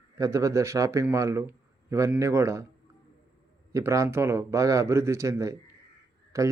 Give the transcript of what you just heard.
పెద్ద పెద్ద షాపింగ్ మాల్లు ఇవన్నీ కూడా ఈ ప్రాంతంలో బాగా అభివృద్ధి చెందాయి.